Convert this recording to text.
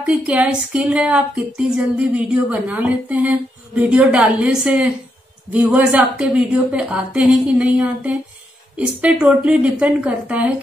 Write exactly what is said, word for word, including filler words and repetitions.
आपकी क्या स्किल है, आप कितनी जल्दी वीडियो बना लेते हैं, वीडियो डालने से व्यूअर्स आपके वीडियो पे आते हैं कि नहीं आते हैं, इस पे टोटली डिपेंड करता है।